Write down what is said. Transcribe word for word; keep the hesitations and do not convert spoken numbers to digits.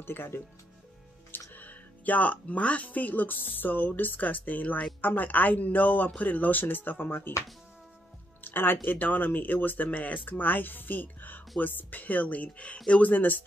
Think I do. Y'all, my feet look so disgusting. Like, I'm like, I know I'm putting lotion and stuff on my feet. And I, it dawned on me, it was the mask. My feet was peeling. It was in the